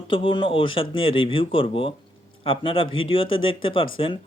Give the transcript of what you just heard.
গুরুত্বপূর্ণ ঔষধ নিয়ে রিভিউ করব। আপনারা ভিডিওতে দেখতে পারছেন।